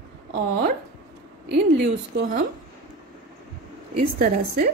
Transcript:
और in leaves को हम इस तरह से।